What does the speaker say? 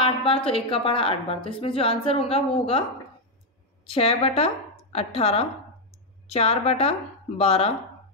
8 बार, तो 1 का पहाड़ा 8 बार। तो इसमें जो आंसर होगा वो होगा 6/18, 4/12।